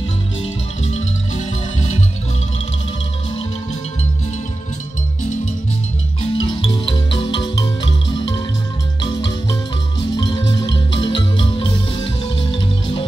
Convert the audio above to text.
(no speech)